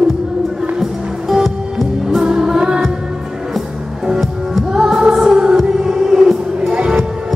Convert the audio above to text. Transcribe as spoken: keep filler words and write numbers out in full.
In my mind, constantly.